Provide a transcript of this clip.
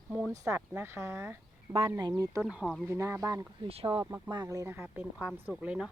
มูลสัตว์นะคะ บ้านไหนมีต้นหอมอยู่หน้าบ้านก็คือชอบมากๆเลยนะคะ เป็นความสุขเลยเนาะ